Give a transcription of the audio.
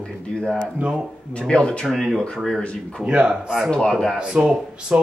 Can do that. No. To be able to turn it into a career is even cooler. Yeah, I applaud that. So.